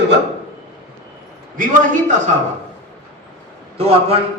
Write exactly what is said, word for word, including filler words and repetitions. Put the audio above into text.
सेवक विवाहित असावा. तो आपण.